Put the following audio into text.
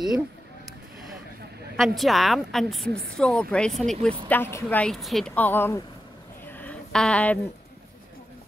And jam and some strawberries, and it was decorated on.